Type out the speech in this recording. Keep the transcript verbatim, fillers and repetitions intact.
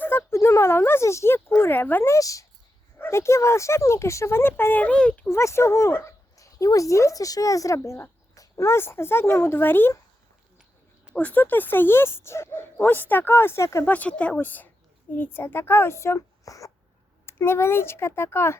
Так подумала, у нас же ж є кури, вони ж такі волшебники, що вони перериють увесь огород. І ось дивіться, що я зробила. У нас на задньому дворі ось тут ось є ось така ось, як ви бачите, ось. Дивіться, така ось о невеличка така.